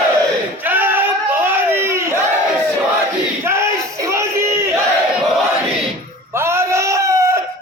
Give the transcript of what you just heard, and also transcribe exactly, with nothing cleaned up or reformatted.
Jai Bhavani, Jai Shivaji, Jai Shivaji, Bharat.